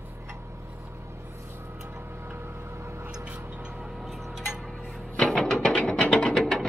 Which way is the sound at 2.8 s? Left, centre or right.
Right.